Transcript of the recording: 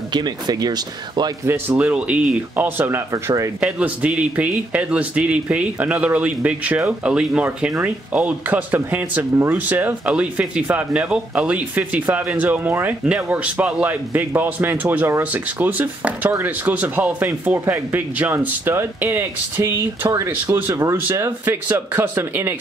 Gimmick figures like this Little E, also not for trade. Headless DDP, Headless DDP, another Elite Big Show, Elite Mark Henry, old custom Handsome Rusev, Elite 55 Neville, Elite 55 Enzo Amore, Network Spotlight Big Boss Man Toys R Us exclusive, Target exclusive Hall of Fame 4-pack Big John Studd, NXT Target exclusive Rusev, Fix Up Custom